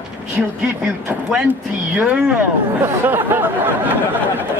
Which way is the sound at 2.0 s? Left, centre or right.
Centre.